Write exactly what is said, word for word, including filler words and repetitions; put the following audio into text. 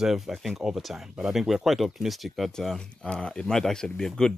I think, over time. But I think we are quite optimistic that uh, uh, it might actually be a good.